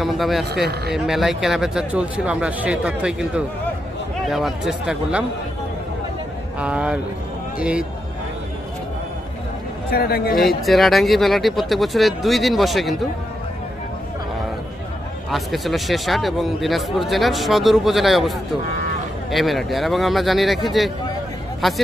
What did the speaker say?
কেমন দামে আজকে এই মেলায় কেনা বেচা চলছিল আমরা সেই তথ্যই কিন্তু দেওয়ার চেষ্টা করলাম। আর এই চেরাডাঙ্গি মেলাটি প্রত্যেক বছরে 2 দিন বসে কিন্তু। আর আজকে ছিল শেষ হাট এবং দিনাজপুর জেলার সদর উপজেলায় অবস্থিত এই মেলাটি। আর এবং আমরা জানিয়ে রাখি যে ফাঁসি।